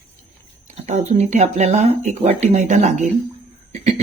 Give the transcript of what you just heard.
आता अजून इथे आपल्याला एक वाटी मैदा लागेल.